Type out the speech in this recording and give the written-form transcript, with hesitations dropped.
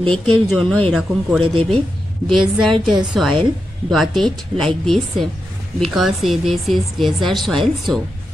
লেকের জন্য এরকম করে দেবে। Desert soil dotted like this because this is desert soil. So.